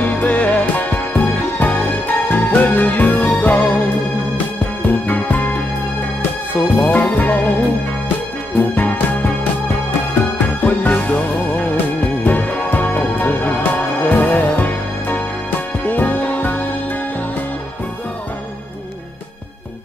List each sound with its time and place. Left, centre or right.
0.0 s music: left
4.8 s music: left
6.8 s music: left
8.5 s music: left
10.6 s music: left